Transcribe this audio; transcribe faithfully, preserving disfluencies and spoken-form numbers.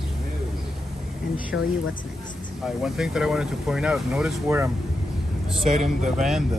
And show you what's next. All right, one thing that I wanted to point out, notice where I'm setting the band.